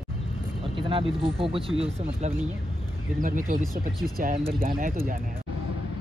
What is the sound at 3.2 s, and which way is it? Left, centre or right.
Speech, right.